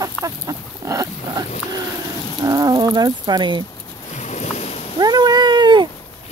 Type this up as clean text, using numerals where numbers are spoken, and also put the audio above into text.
Oh, that's funny. Run away!